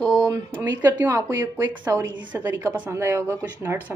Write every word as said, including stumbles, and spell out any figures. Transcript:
तो उम्मीद करती हूँ आपको ये क्विक सा और इजी सा तरीका पसंद आया होगा। कुछ नट्स।